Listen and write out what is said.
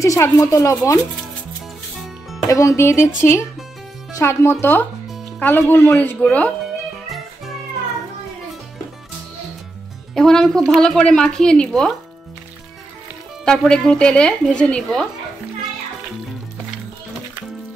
স্বাদ মতো লবণ এবং দিয়ে দিচ্ছি স্বাদ মতো কালো গোলমরিচ গুঁড়ো। এখন আমি খুব ভালো করে মাখিয়ে নিব, তারপরে এগুলো তেলে ভেজে নিব।